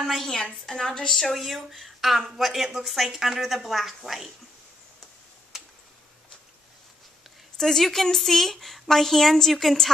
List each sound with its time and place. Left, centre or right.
0.0 s a woman's voice: centre
0.4 s a woman's voice: left
1.1 s a woman's voice: centre
7.5 s a woman's voice: centre